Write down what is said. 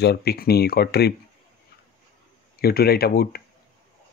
Or picnic or trip. You have to write about.